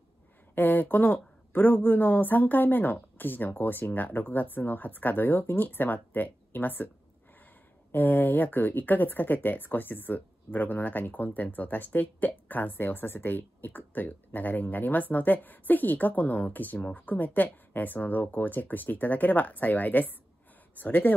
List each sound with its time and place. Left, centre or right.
0.6 s speech: left
7.9 s speech: left